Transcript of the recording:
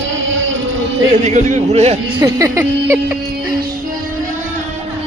এদিকে ওদিকে ঘুরে যাচ্ছে।